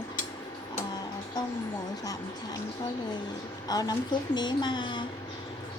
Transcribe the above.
ต้มหมูสามชั้นก็เลยเอาน้ำซุปนี้มา